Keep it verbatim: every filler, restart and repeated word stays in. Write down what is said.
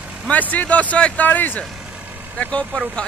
मैसी दो सौ इकतालीस देखो ऊपर उठा।